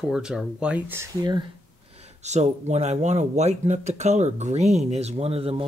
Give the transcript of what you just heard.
Towards our whites here. So when I want to whiten up the color, green is one of the most